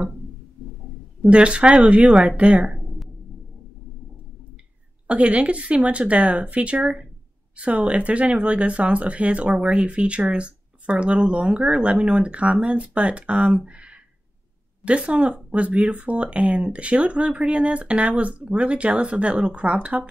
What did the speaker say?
There's five of you right there. Okay, didn't get to see much of the feature, so if there's any really good songs of his or where he features for a little longer, let me know in the comments. But this song was beautiful and she looked really pretty in this, and I was really jealous of that little crop top.